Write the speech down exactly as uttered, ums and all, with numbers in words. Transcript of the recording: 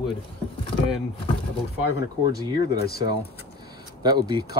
Wood, and about five hundred cords a year that I sell, that would be